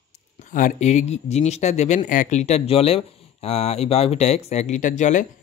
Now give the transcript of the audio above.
আর এই জিনিসটা দেবেন 1 লিটার জলে, এই বায়োভিটা এক্স 1 লিটার জলে।